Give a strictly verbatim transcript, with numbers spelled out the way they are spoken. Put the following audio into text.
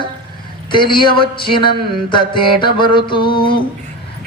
తెలియవచ్చినంత తేటబరుతూ.